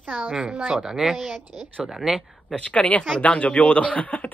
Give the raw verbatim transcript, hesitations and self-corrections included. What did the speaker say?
さ、うん、そうだね。そうだね。しっかりね、あの男女平等。